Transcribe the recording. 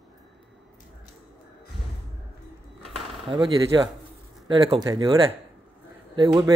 Đấy, bác nhìn thấy chưa? Đây là cổng thẻ nhớ này. Đây USB.